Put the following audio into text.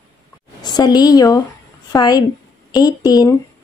Sa Leo 5:18.